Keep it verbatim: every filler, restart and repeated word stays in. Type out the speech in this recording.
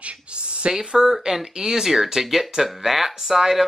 Safer and easier to get to that side of